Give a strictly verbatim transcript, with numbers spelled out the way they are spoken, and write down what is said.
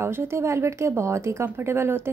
Blouse होते हैं velvet के, बहुत ही कंफर्टेबल होते हैं।